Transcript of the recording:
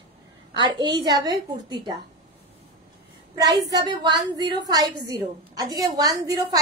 আর এই যাবে কুর্তিটা। প্রাইস যাবে 1050। আজকে 10।